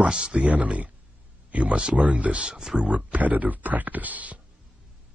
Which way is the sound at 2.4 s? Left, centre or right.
Centre.